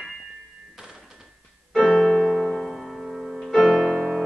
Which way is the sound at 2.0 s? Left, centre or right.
Centre.